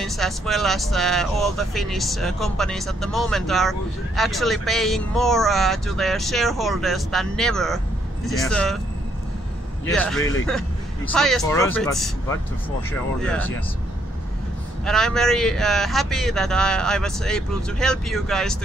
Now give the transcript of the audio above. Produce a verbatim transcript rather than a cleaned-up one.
As well as uh, all the Finnish uh, companies at the moment are actually paying more uh, to their shareholders than never. This Yes. is the Yeah. Yes, really. It's highest not for profits. Us, but, but for shareholders, Yeah. yes. And I'm very uh, happy that I, I was able to help you guys to.